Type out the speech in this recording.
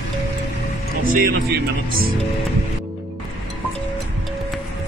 I'll see you in a few minutes.